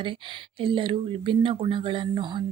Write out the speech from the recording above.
ಎಲ್ಲರೂ ವಿಭಿನ್ನ ಗುಣಗಳನ್ನು.